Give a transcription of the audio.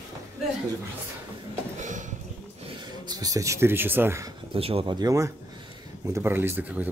Да. Скажи, пожалуйста. Спустя 4 часа от начала подъема мы добрались до какой-то